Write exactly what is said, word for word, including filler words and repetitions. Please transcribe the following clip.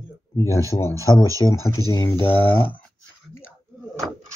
연수원 사법시험 합격증입니다.